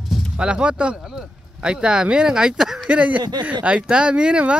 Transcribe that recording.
Para la foto. Ahí está, miren, ahí está, miren, ahí está, miren, va.